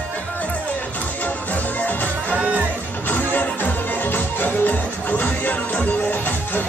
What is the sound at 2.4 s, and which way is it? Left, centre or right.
Music, right.